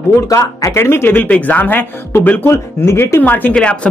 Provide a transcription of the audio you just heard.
Board का academic level पे exam है, तो बिल्कुल निगेटिव मार्किंग के लिए आप।